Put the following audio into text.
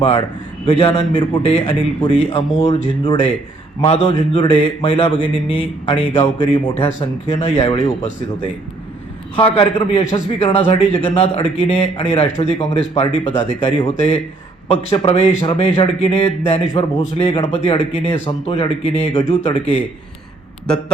बाड, गजानन मिरकुटे, अनिल पुरी, अमोल झिंजुर्डे, माधव झिंजुर्डे, महिला भगिनींनी आणि गावकरी मोठ्या संख्येनं यावेळी उपस्थित होते. हा कार्यक्रम यशस्वी करण्यासाठी जगन्नाथ अडकिने आणि राष्ट्रवादी काँग्रेस पार्टी पदाधिकारी होते. पक्षप्रवेश रमेश अडकिने, ज्ञानेश्वर भोसले, गणपती अडकिने, संतोष अडकिने, गजू तडके, दत्ता.